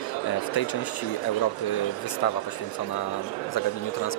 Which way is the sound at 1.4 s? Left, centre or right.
Left.